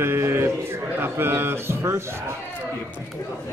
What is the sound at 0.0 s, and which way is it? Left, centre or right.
A man's voice, right.